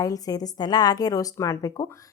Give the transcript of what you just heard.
Oil ಸೇರಿಸ್ತಾ ಇಲ್ಲ, ಹಾಗೆ ರೋಸ್ಟ್ ಮಾಡಬೇಕು.